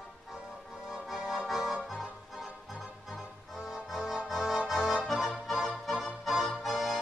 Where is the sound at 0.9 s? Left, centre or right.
Centre.